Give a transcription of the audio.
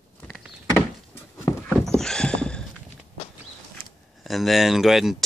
And then go ahead and